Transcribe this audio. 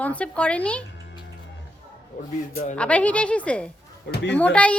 Concept করেনি, ওর বীজ দেওয়া আবার হিট এসেছে। ওর বীজ। মোটাই।